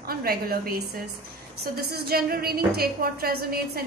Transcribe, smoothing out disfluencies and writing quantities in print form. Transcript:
on regular basis. So this is general reading. Take what resonates and